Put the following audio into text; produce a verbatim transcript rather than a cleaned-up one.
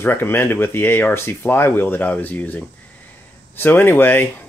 Recommended with the A R C flywheel that I was using. So anyway,